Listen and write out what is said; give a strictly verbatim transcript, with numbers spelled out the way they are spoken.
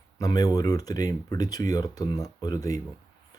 നമ്മെ ഓരോരുത്തരെയും പിടിച്ചുയർത്തുന്ന ഒരു ദൈവം.